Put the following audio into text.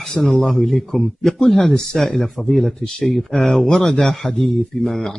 أحسن الله إليكم. يقول هذا السائل فضيلة الشيخ، ورد حديث بما